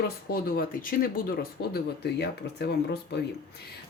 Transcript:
Розходувати чи не буду розходувати, я про це вам розповім.